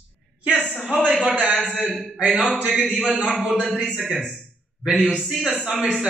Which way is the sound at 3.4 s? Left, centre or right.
Right.